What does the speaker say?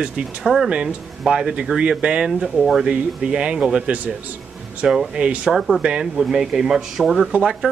Is determined by the degree of bend or the angle that this is. So a sharper bend would make a much shorter collector.